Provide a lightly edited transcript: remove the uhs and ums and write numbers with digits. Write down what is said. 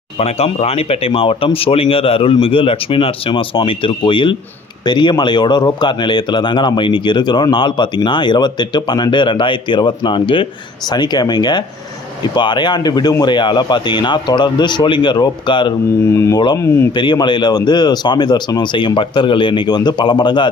வணக்கம். ராணிப்பேட்டை மாவட்டம் சோளிங்கர் அருள்மிகு லட்சுமி நரசிம்ம சுவாமி திருக்கோயில் பெரிய மலையோட ரோப்கார் நிலையத்தில் தாங்க நம்ம இன்றைக்கி இருக்கிறோம். நாள் பார்த்திங்கன்னா 28/12/2024 சனிக்கிழமைங்க. இப்போ அரையாண்டு விடுமுறையால் பார்த்தீங்கன்னா தொடர்ந்து சோளிங்கர் ரோப்கார் மூலம் பெரிய மலையில் வந்து சுவாமி தரிசனம் செய்யும் பக்தர்கள் எண்ணிக்கை வந்து பல மடங்கு.